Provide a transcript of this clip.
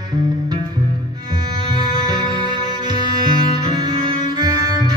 (no speech)